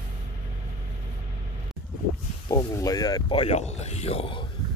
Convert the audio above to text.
Polulle jäi pajalle, joo.